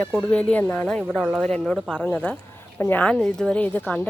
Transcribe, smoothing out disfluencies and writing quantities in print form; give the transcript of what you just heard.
കൊടുവേലി എന്നാണ് ഇവിടെ ഉള്ളവർ എന്നോട് പറഞ്ഞത്. അപ്പം ഞാൻ ഇതുവരെ ഇത് കണ്ടിട്ടില്ല.